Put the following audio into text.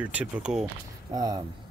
Your typical